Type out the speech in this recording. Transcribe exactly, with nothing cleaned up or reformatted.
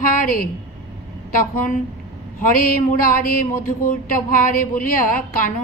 তখন হরে মুরারে মধুকৈটভারে বলিয়া কানন।